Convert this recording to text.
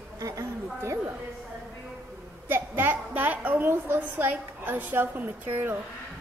An armadillo. That almost looks like a shell from a turtle.